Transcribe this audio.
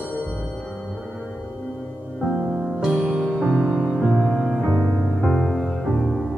(no speech)